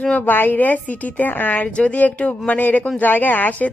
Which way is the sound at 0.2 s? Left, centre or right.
Left.